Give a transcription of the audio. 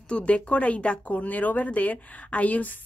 To decorate that corner over there, I use